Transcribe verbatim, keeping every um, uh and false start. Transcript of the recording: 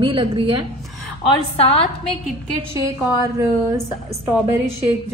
लग रही है। और साथ में किटकेट शेक और स्ट्रॉबेरी शेक।